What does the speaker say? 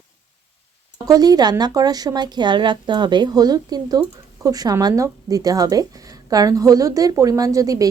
broccoli রান্না করার সময় খেয়াল রাখতে হবে হলুদ কিন্তু খুব সামান্য দিতে হবে, কারণ হলুদের পরিমাণ যদি বেশি